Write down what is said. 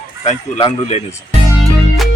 Thank you. Long live Lionism.